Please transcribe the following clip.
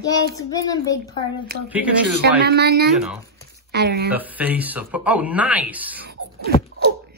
Yeah, it's been a big part of Pokemon. Pikachu's like, you know, I don't know. The face of... Oh, nice!